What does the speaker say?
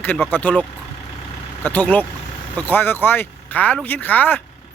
ขึ้นบักกระทกลก กระทกลกค่อยๆค่อยๆขาลูกชิ้นขา